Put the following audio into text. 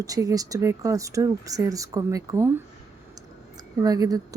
ರುಚಿಗೆ ಎಷ್ಟು ಬೇಕೋ ಅಷ್ಟು ಉಪ್ಪು ಸೇರಿಸ್ಕೊಬೇಕು. ಇವಾಗ ಇದು.